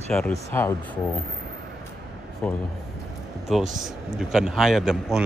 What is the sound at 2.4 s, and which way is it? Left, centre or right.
Speech, centre.